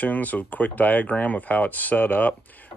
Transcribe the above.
So a quick diagram of how it's set up.